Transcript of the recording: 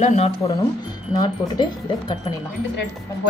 Not போடணும். Not போட்டுட்டு இதை கட் பண்ணிடலாம். ரெண்டு த்ரெட்.